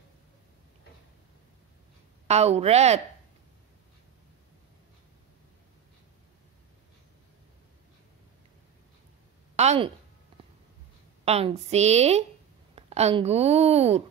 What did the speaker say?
औरत। अंग, अंग से अंगूर।